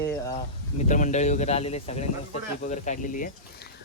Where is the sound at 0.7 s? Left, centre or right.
Left.